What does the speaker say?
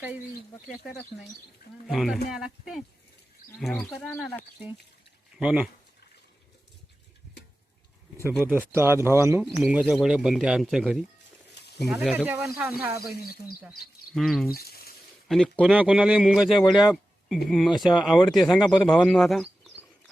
काही बकऱ्या करत नाही, म्हणून लवकर न्या लागते आणि लवकर आणा लागते. हो ना, जबरदस्त. आज भावांनो, मुंगाच्या वड्या बनते आमच्या घरी. झालं का जेवण खाऊन भावा बहिणीने तुमचं? आणि कोणाकोणाला मुंगाच्या वड्या अशा आवडते सांगा बरं भावांनो आता.